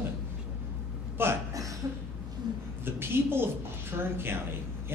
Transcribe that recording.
But the people of Kern County,